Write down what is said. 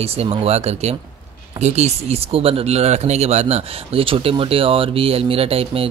से मंगवा करके, क्योंकि इसको रखने के बाद ना मुझे छोटे मोटे और भी अलमीरा टाइप में।